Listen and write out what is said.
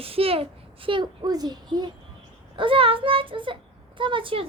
Şey, Uzi. Uzi ağzını aç, Uzi. Tam açıyordu.